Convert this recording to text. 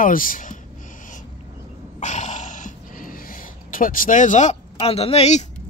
Is twitch theirs up underneath.